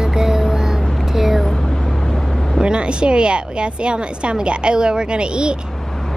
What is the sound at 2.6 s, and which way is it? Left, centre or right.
Speech, right.